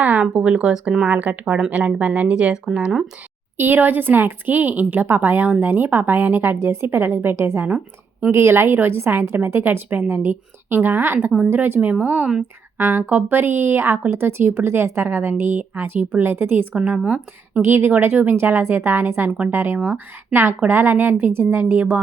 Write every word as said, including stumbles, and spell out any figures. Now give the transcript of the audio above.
పువ్వులు కోసుకుని మాల కట్టుకోవడం, ఇలాంటి పనులన్నీ చేసుకున్నాను. ఈరోజు స్నాక్స్కి ఇంట్లో పపాయ ఉందని పపాయాని కట్ చేసి పిల్లలకి పెట్టేశాను. ఇంక ఇలా ఈరోజు సాయంత్రం అయితే గడిచిపోయిందండి. ఇంకా అంతకు ముందు రోజు మేము కొబ్బరి ఆకులతో చీపుర్లు చేస్తారు కదండి, ఆ చీపుర్లు అయితే తీసుకున్నాము. ఇంక ఇది కూడా చూపించాలా సీత అనేసి అనుకుంటారేమో, నాకు కూడా అలానే అనిపించిందండి. బా.